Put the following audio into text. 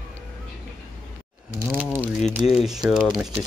Ну, в еде еще вместе.